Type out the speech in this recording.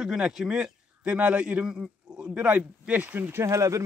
Günə kimi deməli 21 ay 5 gündür ki, hələ bir.